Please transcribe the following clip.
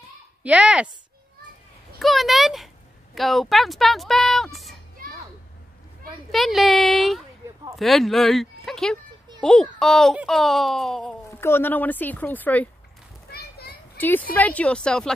Yes. Go on then. Go bounce, bounce, bounce. Finley. Finley. Thank you. Oh, oh, oh. Go on then, I want to see you crawl through. Do you thread yourself like